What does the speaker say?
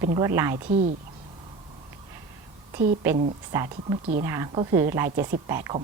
เป็นลวดลายที่เป็นสาธิตเมื่อกี้นะคะ ก็คือลาย 78 ของ